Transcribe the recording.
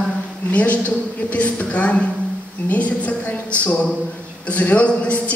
Между лепестками месяца кольцо, звездности.